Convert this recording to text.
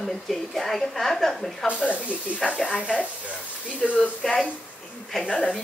Mình chỉ cho ai cái pháp đó, mình không có làm cái việc chỉ pháp cho ai hết. Chỉ đưa cái thầy nói là.